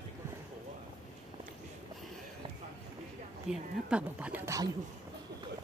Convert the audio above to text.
Yan na, pababa na tayo.